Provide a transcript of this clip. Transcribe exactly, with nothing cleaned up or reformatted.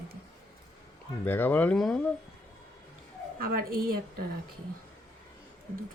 ব্যাগা বাড়ালি মনে হলো। আবার এই একটা রাখি। দুটো।